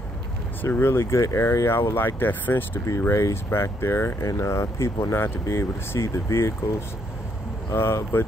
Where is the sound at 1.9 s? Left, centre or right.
Left.